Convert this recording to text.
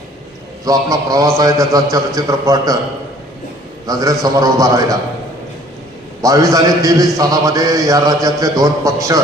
जो आपला प्रवास आहे त्याचा चलचित्रपट नजरेसमोर उभा राहिला. 22 आणि 23 सालामध्ये या राज्यातले दोन पक्ष.